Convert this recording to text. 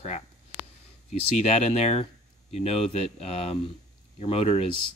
Crap. If you see that in there, you know that your motor is